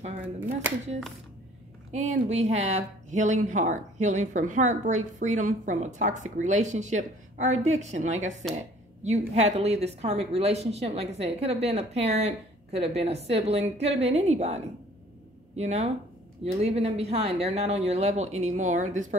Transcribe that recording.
Are the messages. And we have healing heart, healing from heartbreak, freedom from a toxic relationship or addiction. Like I said, you had to leave this karmic relationship. Like I said, it could have been a parent, could have been a sibling, could have been anybody. You know, you're leaving them behind. They're not on your level anymore. This